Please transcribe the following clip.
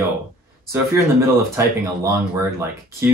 So if you're in the middle of typing a long word like Q.